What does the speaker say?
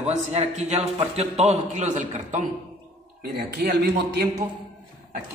Voy a enseñar aquí, ya los partió todos aquí los del cartón. Mire, aquí al mismo tiempo, aquí.